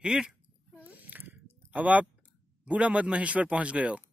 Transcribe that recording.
हीर, अब आप बूढ़ा मदमहेश्वर पहुंच गए हो।